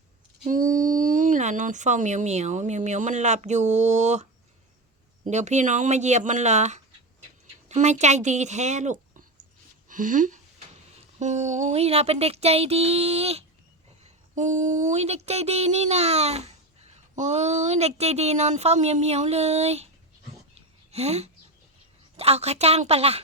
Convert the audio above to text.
หลานนอนเฝ้าเหมียวเหมียวเหมียวเหมียวมันหลับอยู่ เดี๋ยวพี่น้องมาเหยียบมันเหรอ ทำไมใจดีแท้ลูก หืม โอ้ยเราเป็นเด็กใจดี โอ้ยเด็กใจดีนี่นา โอ้ยเด็กใจดีนอนเฝ้าเหมียวเหมียวเลย ฮะ จะเอาค่าจ้างปะล่ะ